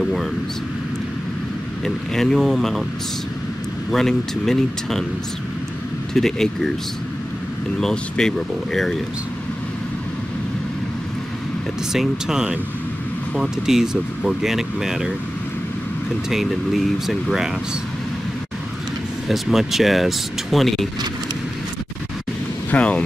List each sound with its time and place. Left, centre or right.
0.0 s speech: centre
2.1 s speech: centre
3.9 s speech: centre
6.1 s speech: centre
7.8 s speech: centre
11.9 s speech: centre
16.3 s speech: centre
19.2 s speech: centre
22.7 s speech: centre